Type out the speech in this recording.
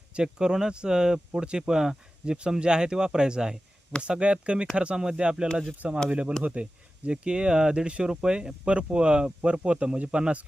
Check करूनच पुढचे gypsum जे आहे ते वापरायचं आहे. व सगळ्यात कमी खर्चामध्ये आपल्याला जिप्सम अवेलेबल होते, जे की 150 रुपये पर पोतं, म्हणजे 50.